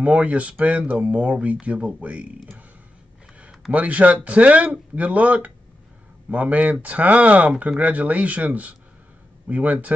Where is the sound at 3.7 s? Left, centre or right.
Right.